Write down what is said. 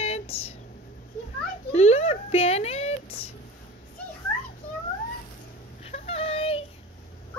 Say hi, Look, Bennett. Say hi, Gamma. Hi.